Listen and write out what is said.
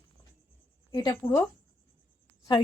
এটা পুরো।